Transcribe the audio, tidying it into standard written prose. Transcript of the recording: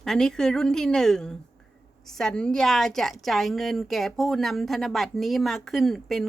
อันนี้คือรุ่นที่1สัญญาจะจ่ายเงินแก่ผู้นำธนบัตรนี้มาขึ้นเป็น